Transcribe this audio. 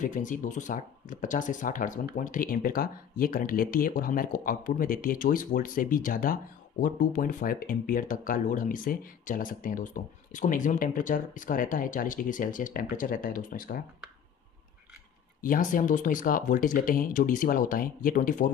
Frequency 260 मतलब 50 से 60 hertz 1.3 ampere का ये करंट लेती है और हमारे को आउटपुट में देती है 24 वोल्ट से भी ज़्यादा और 2.5 एम्पियर तक का लोड हम इसे चला सकते हैं दोस्तों। इसको मैक्सिमम टेम्परेचर इसका रहता है 40 degree Celsius temperature रहता है दोस्तों इसका। यहाँ से हम दोस्तों इसका वोल्टेज लेते हैं जो डीसी वाला होता है, ये 24।